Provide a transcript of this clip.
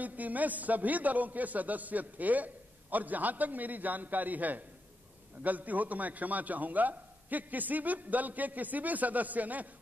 समिति में सभी दलों के सदस्य थे और जहां तक मेरी जानकारी है, गलती हो तो मैं क्षमा चाहूंगा, कि किसी भी दल के किसी भी सदस्य ने।